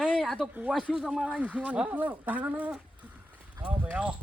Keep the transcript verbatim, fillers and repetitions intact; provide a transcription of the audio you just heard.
એ આ તો કુવાસ્યું તમારા નીકળો તાણા. આવો ભાઈ, આવો.